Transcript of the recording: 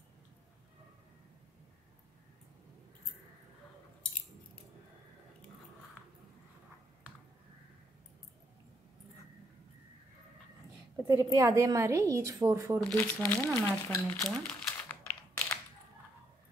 இப்போ திருப்பி அதே மாதிரி ஈச் 4 4 பீட்ஸ் வந்து நம்ம ஆட் பண்ணிக்கலாம்.